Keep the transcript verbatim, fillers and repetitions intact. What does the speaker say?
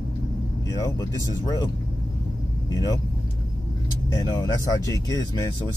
You know, but this is real, you know? And uh, that's how Jake is, man. So it's